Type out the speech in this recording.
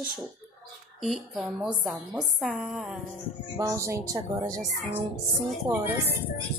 Chuchu. E vamos almoçar. Bom, gente, agora já são 5 horas.